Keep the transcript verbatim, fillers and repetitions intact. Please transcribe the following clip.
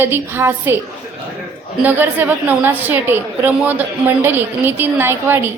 प्रदीप हासे, नगरसेवक नवनाथ शेटे, प्रमोद मंडलिक, नितीन नायकवाडी.